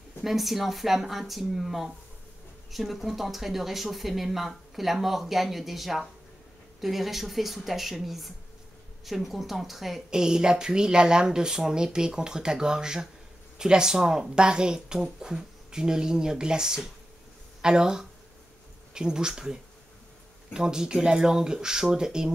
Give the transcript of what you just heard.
Même s'il enflamme intimement, je me contenterai de réchauffer mes mains que la mort gagne déjà, de les réchauffer sous ta chemise. Je me contenterai. Et il appuie la lame de son épée contre ta gorge. Tu la sens barrer ton cou d'une ligne glacée. Alors, tu ne bouges plus, tandis que la langue chaude et